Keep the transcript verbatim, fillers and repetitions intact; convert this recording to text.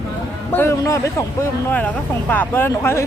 ปื้มด้วยไปส่งปื้มด้วยแล้วก็ส่งปราบด้วยแล้วหนูค่อย